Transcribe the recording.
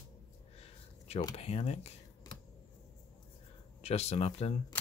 Joe Panik. Justin Upton.